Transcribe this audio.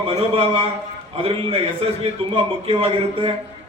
ಮನೋಭಾವ, ಅದರಲ್ಲಿನ ಯಶಸ್ವಿ ತುಂಬಾ ಮುಖ್ಯವಾಗಿರುತ್ತೆ.